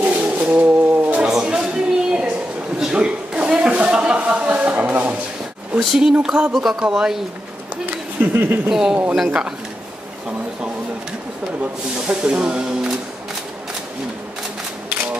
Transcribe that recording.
おお。白く見える。白い。カメラマン。お尻のカーブが可愛い。もうなんか。要さんはね、本当スタイル抜群が入っております。